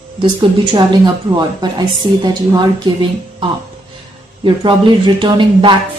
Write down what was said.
This could be traveling abroad, but I see that you are giving up. You're probably returning back.